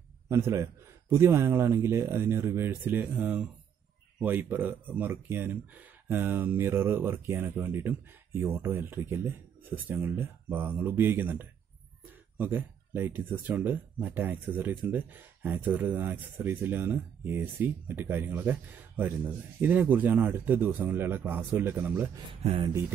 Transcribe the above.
മനസ്സിലായോ? പുതിയ വാഹനങ്ങളാണെങ്കിൽ അതിന് റിവേഴ്സിൽ വൈപ്പർ വർക്ക് ചെയ്യാനും മിറർ വർക്ക് ചെയ്യാനൊക്കെ വേണ്ടിയിട്ടും ഈ ഓട്ടോ ഇലക്ട്രിക്കലിലെ സിസ്റ്റങ്ങളുടെ ഭാഗങ്ങൾ ഉപയോഗിക്കുന്നുണ്ട്. Okay, lighting system ഉണ്ട്, മറ്റ് ആക്സസറീസ് ഉണ്ട്. ആക്സസറീസിലാണ് AC മറ്റു കാര്യങ്ങളൊക്കെ വരുന്നത്. ഇതിനെക്കുറിച്ചാണ് അടുത്ത ദിവസങ്ങളിലുള്ള ക്ലാസ്സുകളിലൊക്കെ നമ്മൾ ഡീറ്റെയിൽ.